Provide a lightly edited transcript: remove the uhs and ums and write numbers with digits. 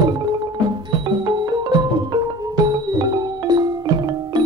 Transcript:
(no speech)